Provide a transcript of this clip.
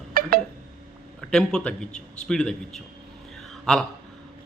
అంటే tempo తగ్గించాం, speed తగ్గించాం. అలా.